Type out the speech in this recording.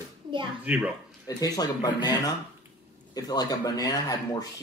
Yeah. Zero. It tastes like a banana. If like a banana had more